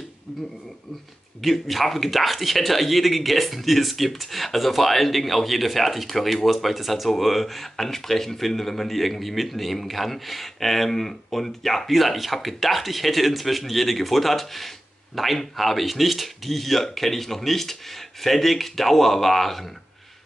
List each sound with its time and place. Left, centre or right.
1.4 s speech: centre